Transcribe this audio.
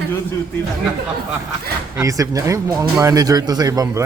Duty lang ako. Isip niya, ay mukhang manager to sa ibang branch.